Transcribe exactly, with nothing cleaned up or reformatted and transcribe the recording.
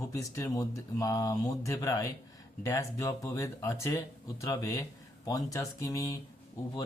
ভূপৃষ্ঠের মধ্যে মধ্যে প্রায় ড্যাশ বিভব প্রভেদ আছে। উত্তর হবে পঞ্চাশ কিমি। উপরে।